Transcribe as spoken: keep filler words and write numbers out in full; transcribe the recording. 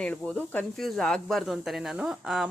ಹೇಳ್ಬೋದು. ಕನ್ಫ್ಯೂಸ್ ಆಗಬಾರ್ದು ಅಂತಾನೆ ನಾನು.